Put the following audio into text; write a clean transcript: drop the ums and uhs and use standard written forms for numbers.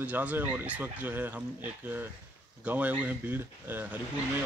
एजाज़ है और इस वक्त जो है हम एक गांव आए हुए हैं बीड़ हरिपुर में।